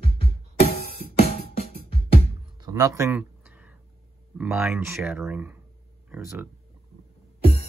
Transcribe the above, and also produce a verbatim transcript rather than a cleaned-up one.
So nothing mind-shattering. Here's a